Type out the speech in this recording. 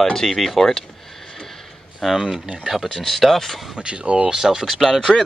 Buy a TV for it. Cupboards and stuff, which is all self-explanatory.